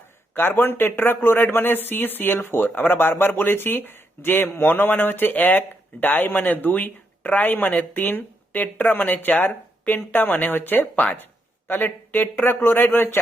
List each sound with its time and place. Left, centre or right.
0.3 s speech: left